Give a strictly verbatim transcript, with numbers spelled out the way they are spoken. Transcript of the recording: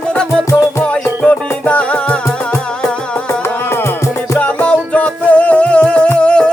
মতো ভয় করি না। তুমি জ্বালাও যত।